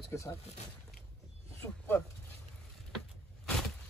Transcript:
के साथ सुपर।